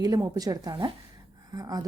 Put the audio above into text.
മൂപ്പിച്ചെടുത്താണ്. അത്.